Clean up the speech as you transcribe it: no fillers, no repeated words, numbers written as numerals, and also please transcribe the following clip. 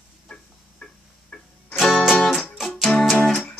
(no speech)